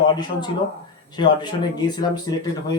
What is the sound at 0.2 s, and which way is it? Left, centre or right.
Speech, centre.